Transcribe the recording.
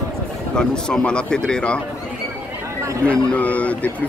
Là, nous sommes à la Pedrera, l'une des plus